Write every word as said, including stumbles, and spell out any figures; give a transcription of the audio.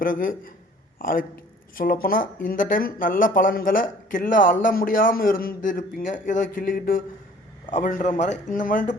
பிறகு அது சொல்லப்போனால் இந்த டைம் நல்ல பலன்களை கிள்ள அள்ள முடியாமல் இருந்திருப்பீங்க, ஏதோ கிள்ளிக்கிட்டு அப்படின்ற மாதிரி. இந்த மாதிரி.